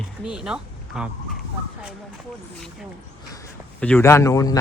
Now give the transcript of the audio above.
นี่เนาะ ครับ วัดชัยมงคลอยู่ อยู่ด้านนู้น